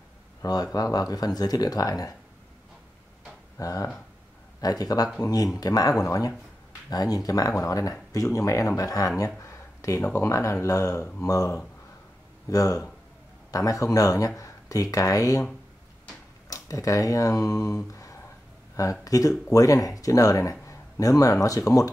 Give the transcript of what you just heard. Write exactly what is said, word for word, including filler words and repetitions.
Rồi các bác vào cái phần giới thiệu điện thoại này. Đó. Đấy thì các bác nhìn cái mã của nó nhé. Đấy, nhìn cái mã của nó đây này. Ví dụ như máy em là Hàn nhé, thì nó có cái mã là L M G tám hai không N nhé. Thì cái cái cái à, ký tự cuối đây này, chữ N này này, nếu mà nó chỉ có một.